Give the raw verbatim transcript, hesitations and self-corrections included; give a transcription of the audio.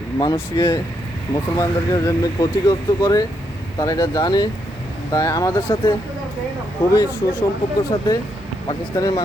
মানুষকে, মুসলমানদেরকে যেমনি ক্ষতিগ্রস্ত করে, তারা এটা জানে। তাই আমাদের সাথে খুবই সুসম্পর্কের সাথে পাকিস্তানের।